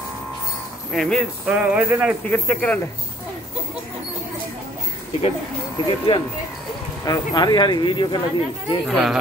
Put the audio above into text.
මේ ඔය දෙන්නාගේ ticket check කරන්න. ටිකට් ගන්න. ඔව්, හරි හරි වීඩියෝ කරලා තියෙන්නේ.